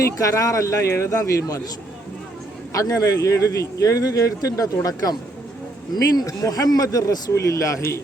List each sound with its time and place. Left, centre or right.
0.2 s speech: left
2.7 s a man's voice: left